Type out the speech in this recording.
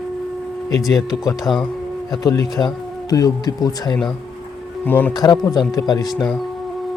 এই যে এত কথা, এত লেখা তুই অবধি পৌঁছায় না, মন খারাপও জানতে পারিস না।